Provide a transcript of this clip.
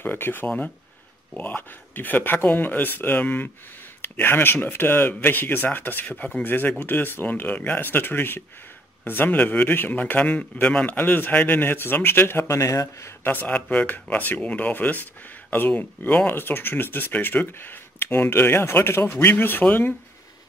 Artwork hier vorne. Boah, die Verpackung ist, wir haben ja schon öfter welche gesagt, dass die Verpackung sehr, sehr gut ist und ja, ist natürlich sammlerwürdig und man kann, wenn man alle Teile nachher zusammenstellt, hat man nachher das Artwork, was hier oben drauf ist. Also, ja, ist doch ein schönes Displaystück. Und ja, freut euch drauf, Reviews folgen.